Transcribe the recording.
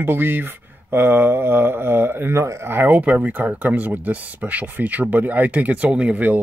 Believe, and I hope every car comes with this special feature, but I think it's only available.